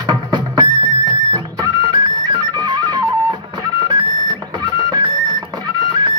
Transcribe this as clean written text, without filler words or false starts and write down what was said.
(no speech)